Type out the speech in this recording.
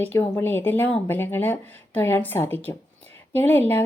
പോകുമ്പോൾ ഏതെല്ലാം അമ്പലങ്ങൾ തൊഴാൻ സാധിക്കും. ഞങ്ങളെല്ലാവരും.